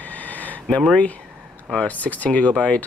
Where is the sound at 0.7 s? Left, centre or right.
Left.